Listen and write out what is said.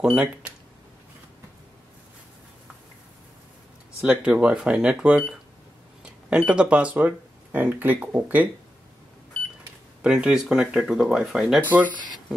Connect. Select your Wi-Fi network, enter the password and click OK. Printer is connected to the Wi-Fi network.